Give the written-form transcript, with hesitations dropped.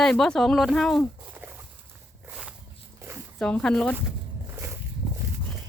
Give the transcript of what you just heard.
ได้บ่สองรถเฮา สองคันรถ